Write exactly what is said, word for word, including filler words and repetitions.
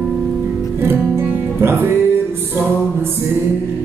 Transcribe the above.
Pra ver o sol nascer.